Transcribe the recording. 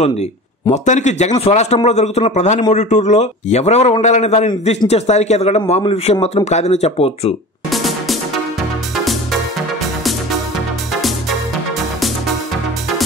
మొత్తానికి జగన్ స్వరాష్ట్రంలో జరుగుతున్న ప్రధాని మోడీ టూర్లో ఎవరెవరు ఉండాలనే దాన్ని నిర్దేశించే స్థాయికి ఎదగడం మామూలు విషయం మాత్రం కాదని చెప్పవచ్చు.